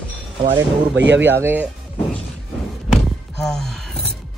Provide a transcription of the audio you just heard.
हमारे नूर भैया भी आ गए। हाँ।